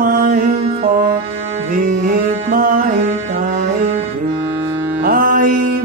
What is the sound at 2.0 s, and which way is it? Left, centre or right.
Music, right.